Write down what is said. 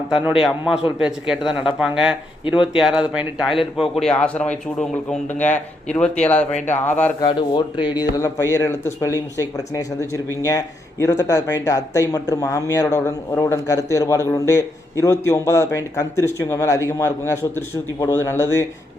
தன்னுடைய அம்மா சொல் பேச்சு கேட்டு தான் நடப்பாங்க. 26வது பாயிண்ட் டாய்லெட் போகக்கூடிய ஆசிரமை சூடு உங்களுக்கு உண்டுங்க. 27வது point Aadhaar card, voter ID இதிலெல்லாம் பெயர் எழுத்து ஸ்பெல்லிங் மிஸ்டேக் பிரச்சனையை சந்திச்சிருப்பீங்க. 28வது பாயிண்ட் அத்தை மற்றும் மாமியாரோட உறவுடன் கருத்து வேறுபாடுகள் உண்டு. 29வது பாயிண்ட் கண் திருஷ்டி உங்கள் மேலே அதிகமாக இருக்குங்க. ஸோ திருஷ்டி சுற்றி போடுவது நல்லது.